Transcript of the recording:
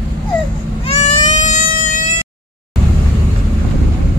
(no speech)